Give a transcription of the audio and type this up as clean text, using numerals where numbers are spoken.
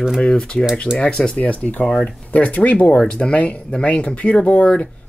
Removed to actually access the SD card. There are three boards, the main computer board,